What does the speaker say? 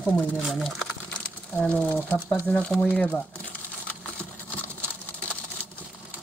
子もいればね、活発な子もいれば。